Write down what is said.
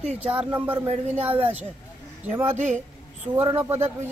4 number મેળવીને આવ્યા છે, જેમાંથી સુવર્ણ પદક.